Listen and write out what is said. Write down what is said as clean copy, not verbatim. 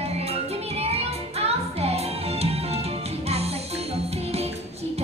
Give me an aerial, I'll say. She acts like she don't see me. She